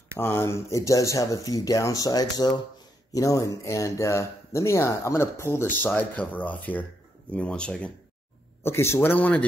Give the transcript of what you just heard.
It does have a few downsides though, you know, and let me, I'm going to pull this side cover off here. Give me 1 second. Okay, so what I wanted to